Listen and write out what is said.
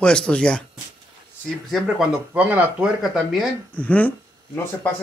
Puestos ya. Sí, siempre cuando pongan la tuerca también, no se pasen.